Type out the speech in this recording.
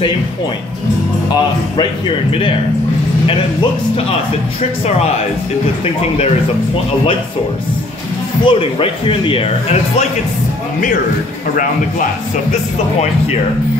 Same point, right here in midair. And it looks to us, it tricks our eyes into thinking there is a light source floating right here in the air, and it's like it's mirrored around the glass. So if this is the point here,